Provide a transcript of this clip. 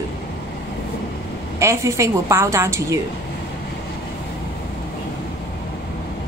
Everything will bow down to you.